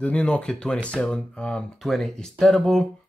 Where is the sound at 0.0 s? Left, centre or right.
Left.